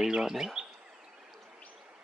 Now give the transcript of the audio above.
Right now.